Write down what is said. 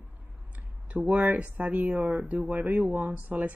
to work, study, or do whatever you want. So let's